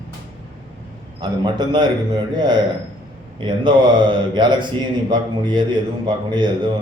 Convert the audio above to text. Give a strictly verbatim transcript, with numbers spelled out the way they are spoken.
அது மட்டும்தான் இருக்குமே ஒழிய எந்த கேலக்சியும் நீ பார்க்க முடியாது, எதுவும் பார்க்க முடியாது, எதுவும்.